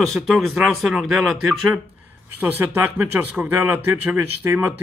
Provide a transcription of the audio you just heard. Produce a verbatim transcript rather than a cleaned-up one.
Što se tog zdravstvenog dela tiče, što se takmičarskog dela tiče, vi ćete imati